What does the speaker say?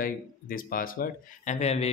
This password, and then we